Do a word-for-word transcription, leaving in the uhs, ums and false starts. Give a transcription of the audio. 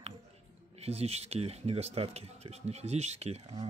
физические недостатки. То есть не физические, а